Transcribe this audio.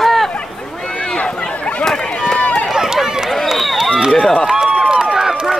Yeah.